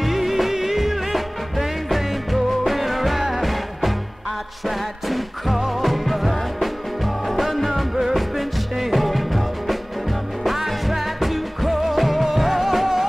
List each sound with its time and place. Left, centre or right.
0.0 s music: centre